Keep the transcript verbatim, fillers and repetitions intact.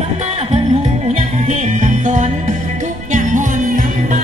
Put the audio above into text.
มาเพิ่นหูยังเทศสั่งสอนทุกอย่างหอนนำ